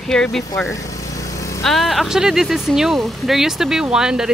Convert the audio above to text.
Here before. Actually, this is new. There used to be one that